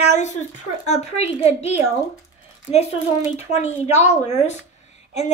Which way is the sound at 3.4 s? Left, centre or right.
Left.